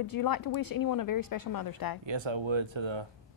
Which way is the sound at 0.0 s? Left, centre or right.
Left.